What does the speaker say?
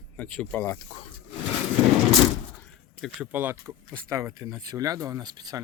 На цю палатку. Якщо палатку поставити на цю ляду, вона спеціально.